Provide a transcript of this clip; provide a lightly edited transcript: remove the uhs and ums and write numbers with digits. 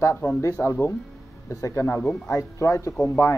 Start from this album, the second album, I try to combine.